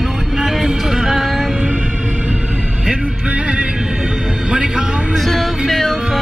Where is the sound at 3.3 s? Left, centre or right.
Right.